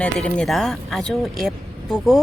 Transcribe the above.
보내드립니다. 아주 예쁘고.